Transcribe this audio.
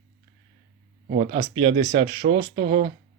От, а з 56-го.